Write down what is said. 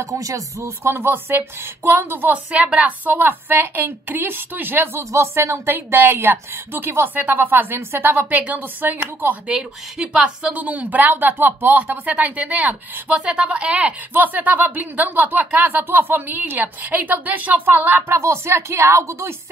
Com Jesus, quando você abraçou a fé em Cristo Jesus, você não tem ideia do que você estava fazendo. Você estava pegando o sangue do Cordeiro e passando no umbral da tua porta. Você está entendendo? Você estava blindando a tua casa, a tua família. Então deixa eu falar para você aqui algo dos